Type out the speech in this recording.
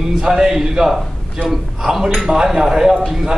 빙산의 일각, 좀 아무리 많이 알아야 빙산.